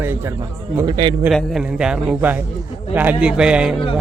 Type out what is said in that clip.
બહુ ટાઈટ ભરાતા ને ત્યાં આમ ઊભા છે. હાર્દિકભાઈ અહીંયા ઊભા.